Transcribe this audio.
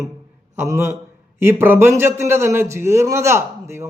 അന്ന് ഈ പ്രപഞ്ചത്തിന്റെ തന്നെ ജീർണത ദൈവം.